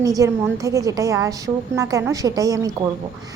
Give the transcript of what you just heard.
নিজের মন থেকে যেটাই আসুক না কেন সেটাই আমি করব।